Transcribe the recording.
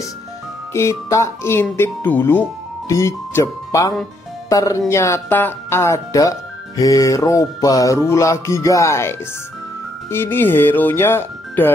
Kita intip dulu di Jepang, ternyata ada hero baru lagi guys. Ini hero-nya.